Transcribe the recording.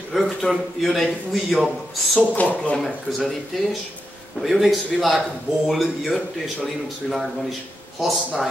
Rögtön jön egy újabb, szokatlan megközelítés. A Unix világból jött, és a Linux világban is használják.